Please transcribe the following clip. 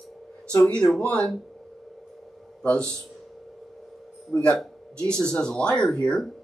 So either one, brothers, we got Jesus as a liar here.